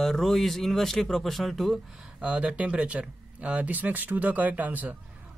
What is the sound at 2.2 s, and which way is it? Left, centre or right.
Speech, right.